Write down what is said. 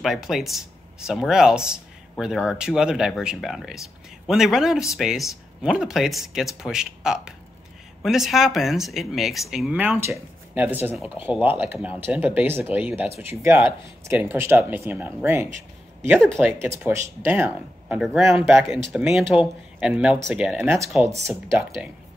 By plates somewhere else where there are two other divergent boundaries. When they run out of space, one of the plates gets pushed up. When this happens, it makes a mountain. Now, this doesn't look a whole lot like a mountain, but basically that's what you've got. It's getting pushed up, making a mountain range. The other plate gets pushed down, underground, back into the mantle, and melts again, and that's called subducting.